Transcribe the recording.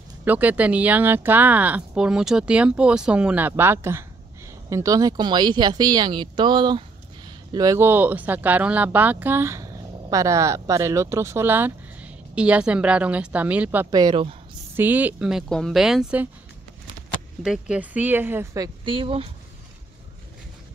Lo que tenían acá por mucho tiempo son unas vacas. Entonces, como ahí se hacían y todo, luego sacaron las vacas para el otro solar y ya sembraron esta milpa, pero sí me convence de que sí es efectivo.